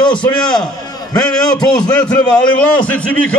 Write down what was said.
Sam ja, meni aplauz ne treba, ali vlasnici bika.